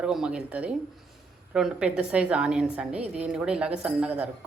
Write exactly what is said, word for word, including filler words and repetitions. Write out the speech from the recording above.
మగిలుతుంది. రెండు పెద్ద size onions అండి. దీన్ని కూడా ఇలాగే సన్నగా తరుక్కో.